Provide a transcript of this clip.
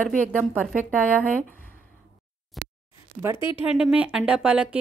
भी एकदम परफेक्ट आया है। बढ़ती ठंड में अंडा पालक की।